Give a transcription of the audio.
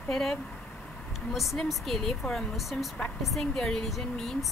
फिर है मुस्लिम्स के लिए, for a Muslims practicing their religion means।